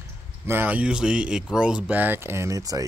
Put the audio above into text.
Now, usually it grows back and it's a